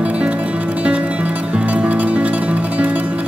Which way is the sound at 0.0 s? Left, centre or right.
Right.